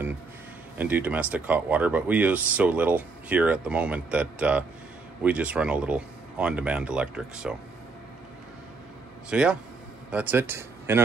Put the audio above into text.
And do domestic hot water, but we use so little here at the moment that we just run a little on-demand electric. So yeah, that's it. In a